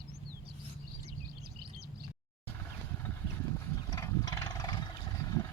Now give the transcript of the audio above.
(no speech)